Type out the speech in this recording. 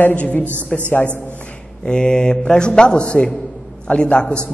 Série de vídeos especiais para ajudar você a lidar com esse